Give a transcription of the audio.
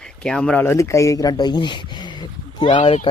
கேமராவில் வந்து கை வைக்கிறான் டொய்னு. யாரு?